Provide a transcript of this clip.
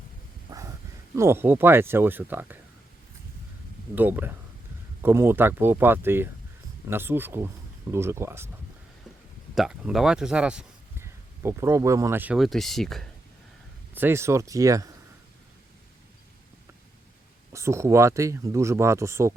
Ну, лупається ось отак. Добре. Кому так полупати на сушку, дуже класно. Так, ну давайте зараз попробуємо начавити сік. Цей сорт є сухуватий, дуже багато соку.